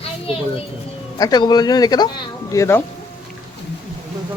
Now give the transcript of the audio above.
একটা গোপালের জন্য রেখে দাও, দিয়ে দাও।